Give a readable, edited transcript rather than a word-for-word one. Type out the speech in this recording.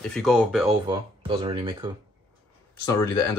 If you go a bit over, it doesn't really make a, it's not really the end